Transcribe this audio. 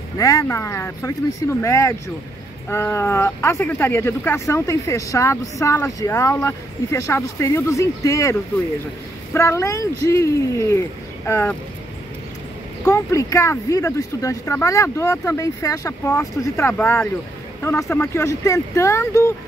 Né, principalmente no ensino médio. A Secretaria de Educação tem fechado salas de aula e fechado os períodos inteiros do EJA. Para além de complicar a vida do estudante trabalhador, também fecha postos de trabalho. Então nós estamos aqui hoje tentando